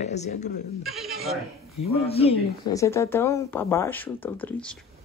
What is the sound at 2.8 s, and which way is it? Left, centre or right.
Speech, centre.